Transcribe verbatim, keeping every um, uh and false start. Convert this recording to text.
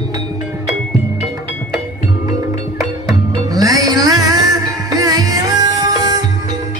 La ilaha illallah.